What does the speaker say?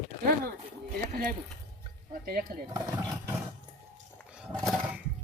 त्याच्या खाली आहे बघ. हा, त्याच्या खाली आहे.